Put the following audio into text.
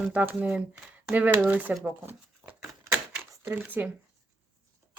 Так, не вилилися боком. Стрільці.